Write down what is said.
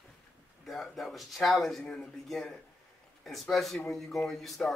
That was challenging in the beginning, and especially when you go and you start.